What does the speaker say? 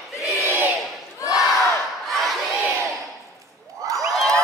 3, 2, 1!